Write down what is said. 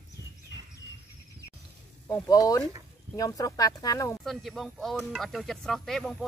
បងប្អូនខ្ញុំស្រុះផ្កាថ្ងាន់ណាសិនជាបងប្អូនអត់ចូលចិត្តស្រុះទេបងប្អូន។